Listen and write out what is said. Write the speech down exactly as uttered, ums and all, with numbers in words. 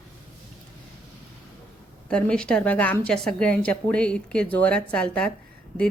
तर मिस्टर बघा आमच्या सगळ्यांच्या पुढे इतके जोरात चालतात.